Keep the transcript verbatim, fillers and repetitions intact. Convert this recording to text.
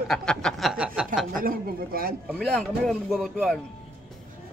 Kami lang magbubutuan. Kami lang, kami lang magbabotohan.